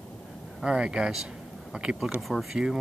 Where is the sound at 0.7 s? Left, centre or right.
Centre.